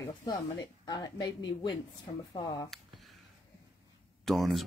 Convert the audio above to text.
Your thumb, and it made me wince from afar. Dawn is.